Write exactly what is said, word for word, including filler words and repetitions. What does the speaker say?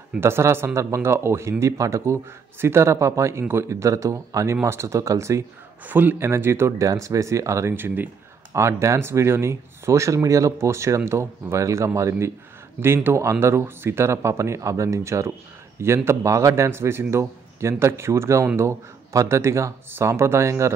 దసరా సందర్భంగా ఓ హిందీ పాటకు సితారా పాప ఇంకో ఇద్దరితో అనీ మాస్టర్తో కలిసి ఫుల్ ఎనర్జీతో డ్యాన్స్ వేసి అలరించింది. ఆ డ్యాన్స్ వీడియోని సోషల్ మీడియాలో పోస్ట్ చేయడంతో వైరల్గా మారింది. దీంతో అందరూ సితారా పాపని అభినందించారు. ఎంత బాగా డ్యాన్స్ వేసిందో, ఎంత క్యూట్గా ఉందో, పద్ధతిగా సాంప్రదాయంగా.